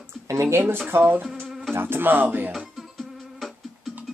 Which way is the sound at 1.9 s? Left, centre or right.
Right.